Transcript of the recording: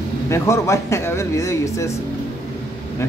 Mejor vayan a ver el video y ustedes.